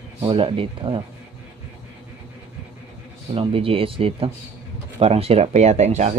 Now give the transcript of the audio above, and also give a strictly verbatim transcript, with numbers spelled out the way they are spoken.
Wala dito. Oh. Walang B G H dito. Parang sira pa yata yung sa akin.